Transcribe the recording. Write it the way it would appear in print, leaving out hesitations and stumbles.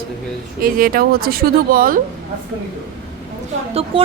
এই যে এটাও হচ্ছে শুধু বল। তো।